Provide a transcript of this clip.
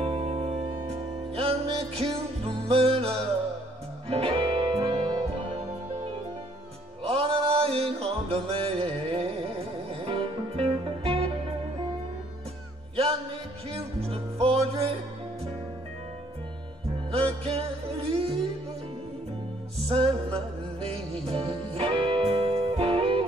Got me accused of murder. Lord, and I ain't on the man. Got me accused of forgery, and I can't even sign my name.